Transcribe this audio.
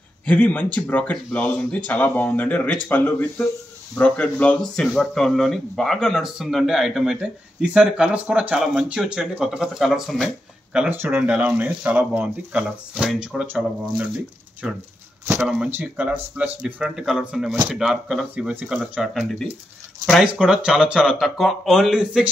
Heavy మంచి brocade blouse ఉంది, చాలా బాగుందండి. రిచ్ పళ్ళు with brocade blouse, silver tone లోని బాగా నడుస్తుందండి ఐటమ్ అయితే. ఈసారి కలర్స్ కూడా చాలా మంచి వచ్చాయండి, కొత్త కొత్త కలర్స్ ఉన్నాయి. కలర్స్ చూడండి ఎలా ఉన్నాయో, చాలా బాగుంది. కలర్స్ రేంజ్ కూడా చాలా బాగుందండి. చూడండి, చాలా మంచి colours plus different colours ఉన్నాయి. మంచి డార్క్ కలర్స్, ఇవసి కలర్ చార్ట్ అండి ఇది. ప్రైస్ కూడా చాలా చాలా తక్కువ, ఓన్లీ 6.